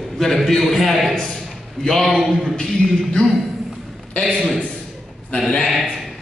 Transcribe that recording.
You gotta build habits. We are what we repeatedly do. Excellence is not an act.